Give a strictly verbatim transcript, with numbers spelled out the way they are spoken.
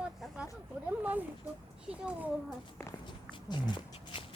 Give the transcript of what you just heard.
왔다가 오랜만에 또 시조고 왔어. 음.